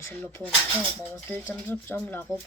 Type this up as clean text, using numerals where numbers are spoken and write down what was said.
실로폰에서 뭐뭇을 점점점라고.